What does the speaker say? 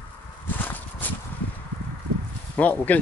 Right, we'll get it.